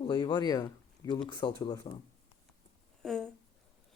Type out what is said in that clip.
Olayı var ya, yolu kısaltıyorlar falan. He.